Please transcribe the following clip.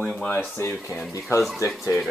Only when I say you can, because dictator.